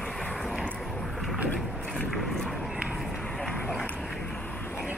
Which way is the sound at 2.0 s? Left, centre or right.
Centre.